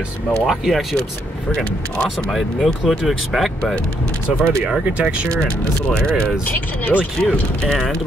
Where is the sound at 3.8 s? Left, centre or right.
Left.